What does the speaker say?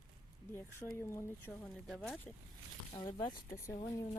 Якщо йому нічого не давати, але бачите, сьогодні в